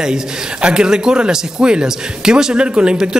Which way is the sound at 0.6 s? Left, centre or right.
Centre.